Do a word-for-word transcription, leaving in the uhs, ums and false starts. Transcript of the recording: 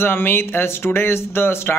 Amit. As today is the start.